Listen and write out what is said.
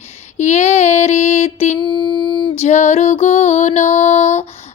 ఏ రీతిన్ జరుగునో.